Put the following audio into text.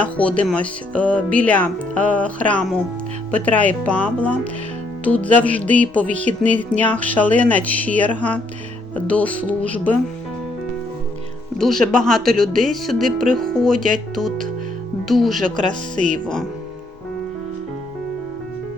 Знаходимось біля храму Петра і Павла. Тут завжди по вихідних днях шалена черга до служби. Дуже багато людей сюди приходять, тут дуже красиво.